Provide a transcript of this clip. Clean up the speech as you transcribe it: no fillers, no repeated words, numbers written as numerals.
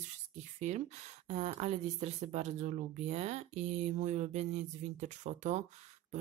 Z wszystkich firm, ale distresy bardzo lubię i mój ulubieniec Vintage Photo.